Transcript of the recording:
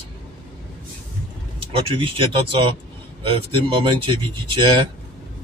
Oczywiście to, co w tym momencie widzicie,